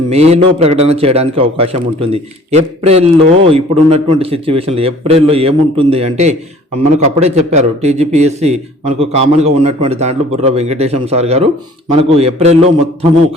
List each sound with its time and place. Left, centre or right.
0.1 s a man's voice: centre